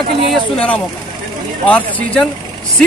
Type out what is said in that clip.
के लिए ये सुनहरा मौका है। और सीजन 6।